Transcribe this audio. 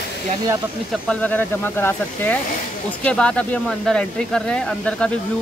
यानी आप अपनी चप्पल वगैरह जमा करा सकते हैं। उसके बाद अभी हम अंदर एंट्री कर रहे हैं, अंदर का भी व्यू।